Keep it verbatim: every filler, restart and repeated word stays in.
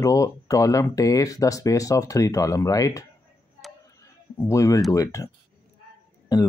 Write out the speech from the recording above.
Row column takes the space of three column, right? We will do it. In